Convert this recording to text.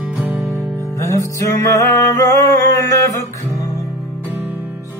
And if tomorrow never comes.